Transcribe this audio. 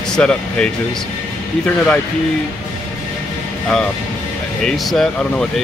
Setup pages. Ethernet IP, ASET, I don't know what A